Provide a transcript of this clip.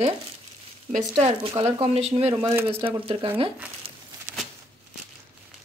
பெஸ்ட்டாக இருக்கும். கலர் காம்பினேஷனுமே ரொம்பவே பெஸ்ட்டாக கொடுத்துருக்காங்க.